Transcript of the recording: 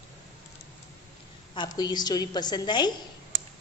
आपको ये स्टोरी पसंद आई?